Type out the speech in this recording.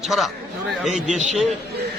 ছাড়া এই দেশে।